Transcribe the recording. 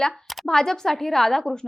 भाजपसाठी राधाकृष्ण.